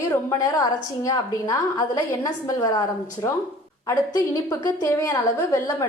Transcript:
ரொம்ப நேரம் அரைச்சிங்க அப்படின்னா அதில் எண்ணெய் ஸ்மெல் வர ஆரம்பிச்சிரும். அடுத்து இனிப்புக்கு தேவையான அளவு வெல்லம்.